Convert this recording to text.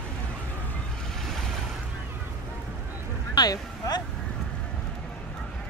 Знаю.